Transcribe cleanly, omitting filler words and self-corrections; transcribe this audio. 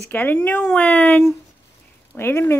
He's got a new one. Wait a minute.